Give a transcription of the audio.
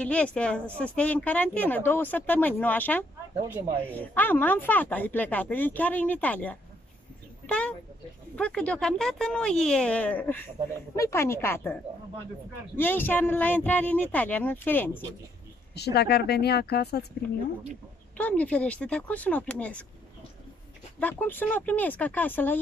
Este să stea în carantină 2 săptămâni, nu așa? Am fata, e plecată, e chiar în Italia. Dar văd că deocamdată nu-i panicată. E aici la intrare în Italia, în Firenze. Și dacă ar veni acasă, ați primi-o? Doamne ferește, dar cum să nu o primesc? Dar cum să nu o primesc acasă la